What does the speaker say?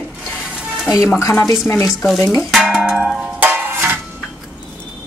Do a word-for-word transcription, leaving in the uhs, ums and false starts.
और ये मखाना भी इसमें मिक्स कर देंगे।